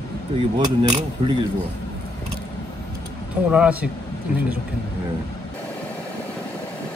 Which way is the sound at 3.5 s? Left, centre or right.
Centre.